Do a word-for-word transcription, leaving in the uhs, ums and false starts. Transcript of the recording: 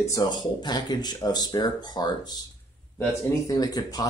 It's a whole package of spare parts. That's anything that could possibly